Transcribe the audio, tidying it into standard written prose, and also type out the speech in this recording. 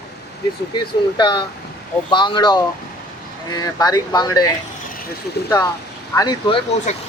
जी सुकी सुंगटां, हो बांगडो, हे बारीक बांगडे, हे सुंगटां आनी थंय पळोवंक शकता.